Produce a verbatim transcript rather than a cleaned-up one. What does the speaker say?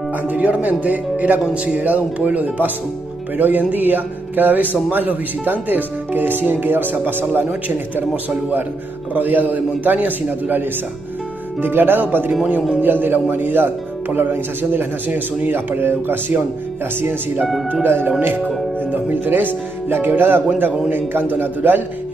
Anteriormente era considerado un pueblo de paso, pero hoy en día cada vez son más los visitantes que deciden quedarse a pasar la noche en este hermoso lugar, rodeado de montañas y naturaleza. Declarado Patrimonio Mundial de la Humanidad por la Organización de las Naciones Unidas para la Educación, la Ciencia y la Cultura de la UNESCO en dos mil tres, La Quebrada cuenta con un encanto natural.